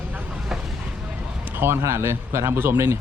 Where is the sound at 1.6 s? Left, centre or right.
Right.